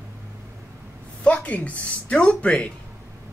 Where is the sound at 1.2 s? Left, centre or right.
Left.